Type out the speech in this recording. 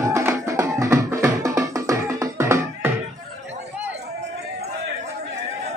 (no speech)